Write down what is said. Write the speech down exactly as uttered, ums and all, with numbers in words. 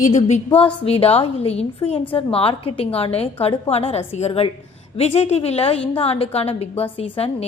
இது big pass வீடா இல்லை இன்ஃப்ளூயன்சர் மார்க்கெட்டிங்கானு கடுப்பான ரசிகர்கள். விஜய் டிவியில் இந்த ஆண்டுக்கான Bigg Boss season.